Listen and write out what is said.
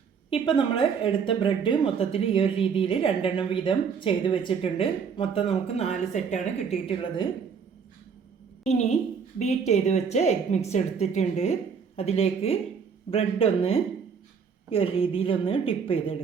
ഇപ്പം നമ്മൾ എടുത്ത ബ്രെഡ് മൊത്തത്തിൽ ഈ ഒരു രീതിയിൽ രണ്ടെണ്ണം വീതം ചെയ്ത് വെച്ചിട്ടുണ്ട്. മൊത്തം നമുക്ക് 4 സെറ്റാണ് കിട്ടിയിട്ടുള്ളത്. ഇനി ബീറ്റ് ചെയ്ത് വെച്ച എഗ് മിക്സ് എടുത്തിട്ടുണ്ട്. അതിലേക്ക് ബ്രെഡൊന്ന് ഈ ഒരു രീതിയിലൊന്ന് ഡിപ്പ് ചെയ്തെടുക്കാം.